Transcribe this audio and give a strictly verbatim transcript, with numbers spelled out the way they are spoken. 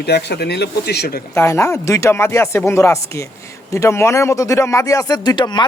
এটা একসাথে নিলে পঁচিশশো টাকা। তাই না? দুইটা মাদি আছে বন্ধুরা আজকে, দুইটা মনের মতো দুইটা মাদি আছে, দুইটা।